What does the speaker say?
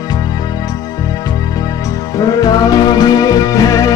For all.